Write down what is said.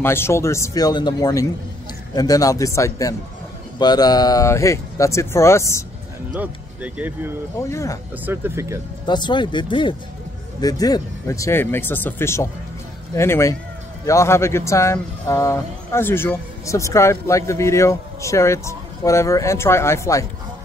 My shoulders feel in the morning, and then I'll decide then. But hey, that's it for us. And look, they gave you Oh yeah, a certificate. That's right, they did. They did, which hey, makes us official. Anyway, y'all have a good time. As usual, subscribe, like the video, share it, whatever, and try iFly.